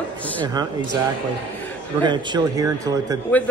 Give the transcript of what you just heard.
Uh-huh, exactly. We're going to chill here until like the... With